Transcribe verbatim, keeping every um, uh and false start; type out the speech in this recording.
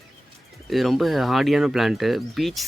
இது ரொம்ப ஹார்டியான plant. Beach.